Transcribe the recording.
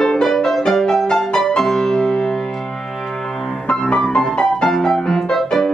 (no speech)